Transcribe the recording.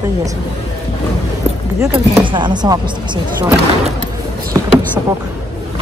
Есть. Где только, не знаю, она сама просто по себе тяжелая. Какой сапог.